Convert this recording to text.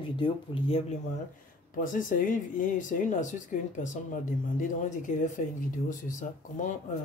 Vidéo pour Liyeplimal parce que c'est une astuce qu'une personne m'a demandé. Donc, on dit qu'elle va faire une vidéo sur ça. Comment